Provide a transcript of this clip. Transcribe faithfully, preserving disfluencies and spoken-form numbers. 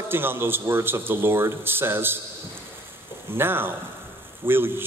On those words of the Lord says, now will